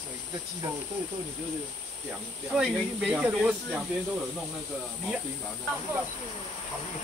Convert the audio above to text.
一个机所以说你就是两所以每一个螺丝两边都有弄那个铆钉，把它弄。考虑。